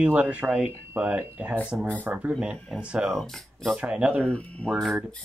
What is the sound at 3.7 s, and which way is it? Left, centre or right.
Speech, right.